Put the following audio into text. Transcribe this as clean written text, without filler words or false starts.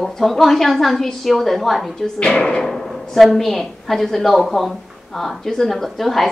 从妄相上去修的话，你就是生灭，它就是漏空啊，就是能够，就还。